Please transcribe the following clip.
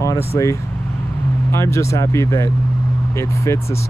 Honestly, I'm just happy that it fits this.